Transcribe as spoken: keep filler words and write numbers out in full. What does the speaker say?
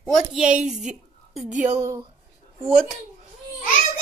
Вот я и сделал. Вот.